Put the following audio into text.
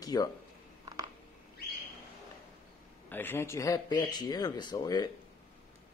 Aqui, ó. A gente repete ele, pessoal, e